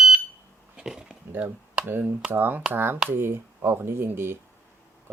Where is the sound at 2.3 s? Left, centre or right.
Right.